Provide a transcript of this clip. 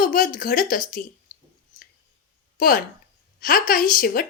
सोबत घडत असती. पण हा काही शेवट.